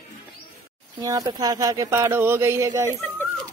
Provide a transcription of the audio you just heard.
यहाँ पे खा खा के पाड़ो हो गई है गाइस।